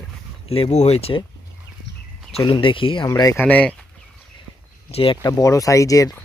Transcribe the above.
লেবু হয়েছে, চলুন দেখি। আমরা এখানে যে একটা বড় সাইজের।